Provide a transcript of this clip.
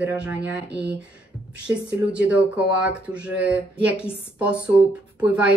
Wyrażania i wszyscy ludzie dookoła, którzy w jakiś sposób wpływają.